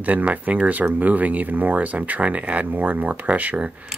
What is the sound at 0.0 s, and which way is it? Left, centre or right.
Speech, right.